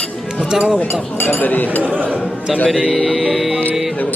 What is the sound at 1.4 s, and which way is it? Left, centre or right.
Speech, left.